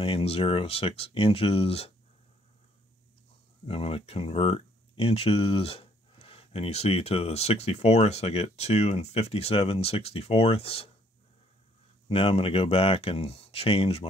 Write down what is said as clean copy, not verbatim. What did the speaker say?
906 inches. I'm going to convert inches, and you see to the 64ths, I get 2 and 57 64ths. Now I'm going to go back and change my